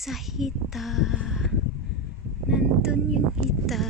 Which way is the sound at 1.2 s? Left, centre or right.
Centre.